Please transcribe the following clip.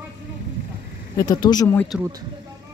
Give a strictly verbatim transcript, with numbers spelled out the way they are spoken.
Это тоже мой труд.